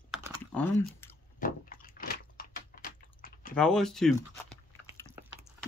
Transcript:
If I was to